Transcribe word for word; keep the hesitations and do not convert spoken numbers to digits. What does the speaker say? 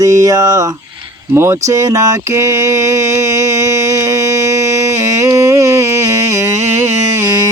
দিয়া মোছে না কে।